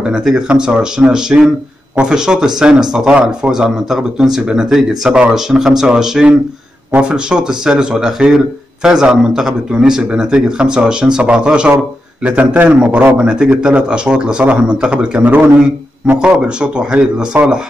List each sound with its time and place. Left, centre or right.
0.0 s a man's voice: centre